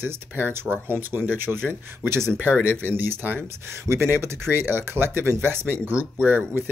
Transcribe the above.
To parents who are homeschooling their children, which is imperative in these times. We've been able to create a collective investment group where